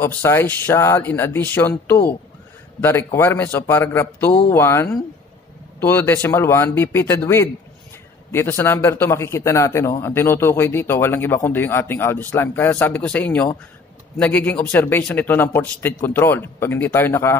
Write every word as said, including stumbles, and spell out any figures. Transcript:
Of size shall, in addition to the requirements of paragraph two one two decimal one, be fitted with. Dito sa number two, makikita natin, oh, ang tinutukoy dito, walang iba kundi yung ating Aldis Lime. Kaya sabi ko sa inyo, nagiging observation ito ng Port State Control. Pag hindi tayo naka